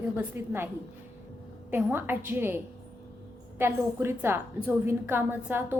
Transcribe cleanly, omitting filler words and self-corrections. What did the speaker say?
व्यवस्थित नाही. तेव्हा आजीने त्या लोकरीचा जो विणकामाचा तो.